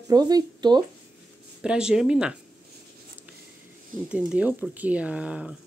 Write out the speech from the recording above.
Aproveitou pra germinar. Entendeu? Porque a